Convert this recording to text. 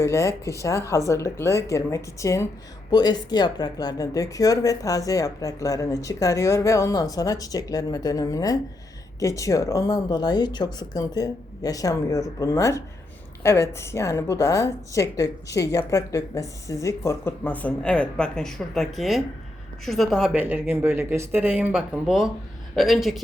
Böyle kışa hazırlıklı girmek için bu eski yapraklarını döküyor ve taze yapraklarını çıkarıyor ve ondan sonra çiçeklenme dönemine geçiyor. Ondan dolayı çok sıkıntı yaşamıyor bunlar. Evet, yani bu da yaprak dökmesi sizi korkutmasın. Evet, bakın şurada daha belirgin böyle göstereyim. Bakın bu önceki